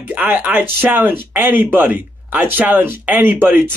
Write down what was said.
I challenge anybody. I challenge anybody.